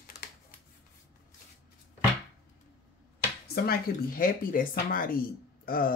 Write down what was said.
Somebody could be happy that somebody